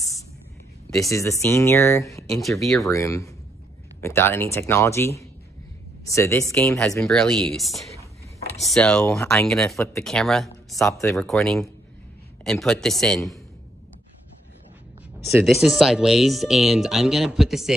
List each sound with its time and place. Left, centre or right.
1.0 s speech: centre
2.6 s speech: centre
2.9 s speech: centre
10.9 s speech: centre
15.2 s speech: centre